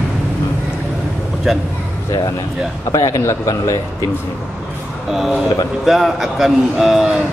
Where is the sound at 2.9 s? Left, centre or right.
Left.